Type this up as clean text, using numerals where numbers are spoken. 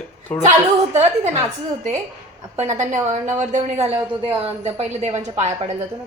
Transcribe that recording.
थोडं. चालू होतं, तिथे नाचत होते, पण आता नवरदेव निघाला होतो, पहिले देवांच्या पाया पडायला जातो ना.